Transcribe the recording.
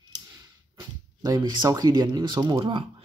Đây, mình sau khi điền những số 1 vào.